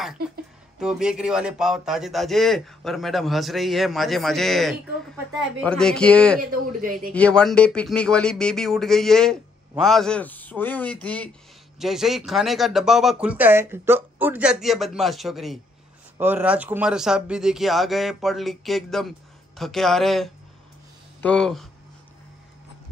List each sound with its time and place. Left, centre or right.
0.7 s speech: centre
6.8 s a man's voice: right
7.2 s speech: centre